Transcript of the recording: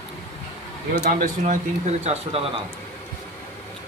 এগুলোর দাম বেশি নয়, 300 থেকে 400 টাকা দাম।